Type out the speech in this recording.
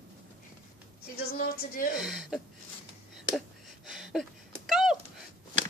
She doesn't know what to do. Go!